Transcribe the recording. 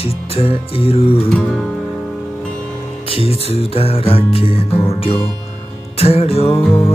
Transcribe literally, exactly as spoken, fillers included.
ている。傷だらけの両手両。